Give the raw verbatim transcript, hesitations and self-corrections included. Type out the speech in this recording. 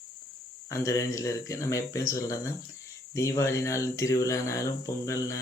அந்த ரேஞ்சில் இருக்குது. நம்ம எப்பயும் சொல்கிறது தான், தீபாவளினாலும் திருவிழானாலும் பொங்கல்னாலும்.